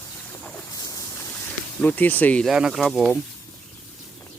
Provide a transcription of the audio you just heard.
ลูกที่สี่แล้วนะครับผม